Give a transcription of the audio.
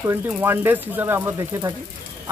21 days হিসাবে আমরা দেখে থাকি।